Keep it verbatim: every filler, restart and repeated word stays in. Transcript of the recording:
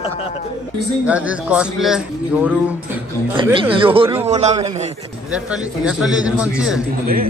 Guys, this cosplay Yoru. Yoru बोला मैंने। Left वाली लेफ्ट वाली एजेंट कौन सी है?